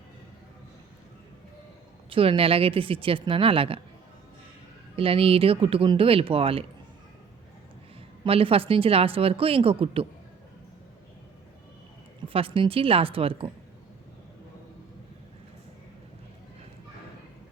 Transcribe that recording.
చూడండి ఎలాగైతే స్టిచ్ చేస్తున్నానో అలాగా ఇలా నీట్గా కుట్టుకుంటూ వెళ్ళిపోవాలి. మళ్ళీ ఫస్ట్ నుంచి లాస్ట్ వరకు ఇంకో కుట్టు, ఫస్ట్ నుంచి లాస్ట్ వరకు.